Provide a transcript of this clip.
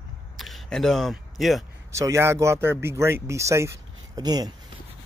And yeah, so y'all go out there, be great, be safe. Again.